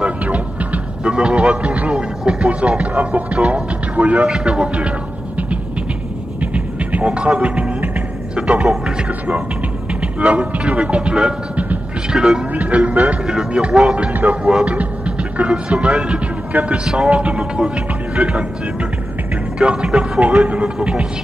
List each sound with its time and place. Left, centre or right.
0.0 s music: right
4.3 s speech: centre
6.4 s music: right
7.3 s speech: right
8.4 s music: centre
8.6 s speech: centre
10.2 s speech: right
12.1 s speech: centre
12.5 s speech: right; by 16.2 s centre
16.5 s speech: right
17.4 s speech: centre
19.6 s speech: centre